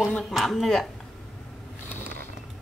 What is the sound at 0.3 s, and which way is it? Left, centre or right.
Speech, centre.